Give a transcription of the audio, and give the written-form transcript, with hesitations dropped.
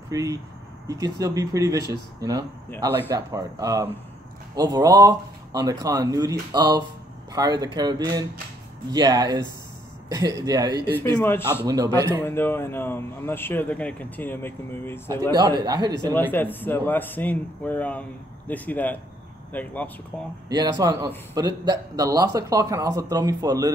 Pretty, he can still be pretty vicious, you know? Yes. I like that part. Overall, on the continuity of Pirates of the Caribbean, yeah, it's pretty much out the window, out the window, and I'm not sure if they're going to continue to make the movies. I think they are. I heard they left that last scene where they see that lobster claw. Yeah, that's why. But the lobster claw kind of also throw me for a little.